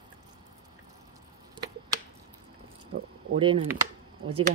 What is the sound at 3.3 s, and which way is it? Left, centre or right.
Speech, centre.